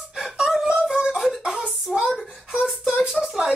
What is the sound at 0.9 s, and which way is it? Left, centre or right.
Beatboxing, centre.